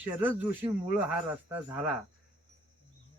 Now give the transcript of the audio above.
शरद जोशी मुळे हा रस्ता झाला.